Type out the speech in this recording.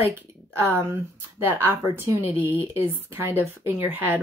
Like that opportunity is kind of in your head.